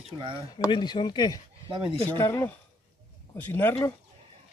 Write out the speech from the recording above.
Chulada. Una bendición que Una bendición. Pescarlo, cocinarlo.